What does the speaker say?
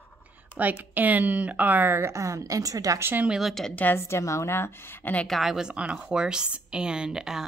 Like in our introduction, we looked at Desdemona, and a guy was on a horse, and